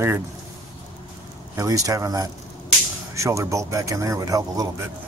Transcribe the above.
Figured at least having that shoulder bolt back in there would help a little bit.